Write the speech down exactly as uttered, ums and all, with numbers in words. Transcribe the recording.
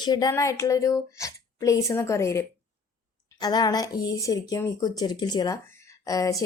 Hidden ആയിട്ടുള്ളൊരു place എന്നൊക്കെ പറയില്ലേ, അതാണ് ഈ ശരിക്കും ഈ കൊച്ചരീക്കൽ ചിറ.